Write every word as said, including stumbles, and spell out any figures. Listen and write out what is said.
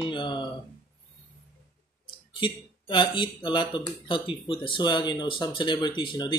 Uh, eat, uh, eat a lot of healthy food as well. You know, some celebrities, you know, they